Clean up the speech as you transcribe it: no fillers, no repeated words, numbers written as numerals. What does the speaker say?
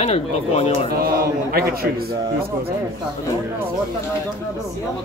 Or both go on yours? I could choose whose goes on.